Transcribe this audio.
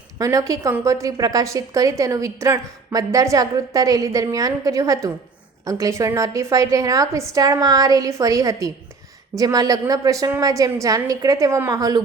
અનોખી કંકોત્રી પ્રકાશિત કરી તેનું વિતરણ મતદાર જાગૃતતા રેલી દરમિયાન કર્યું હતું. અંકલેશ્વર નોટિફાઈડ રહેણાંક વિસ્તારમાં આ રેલી ફરી હતી, જેમાં લગ્ન પ્રસંગમાં જેમ જાન નીકળે તેવો માહોલ.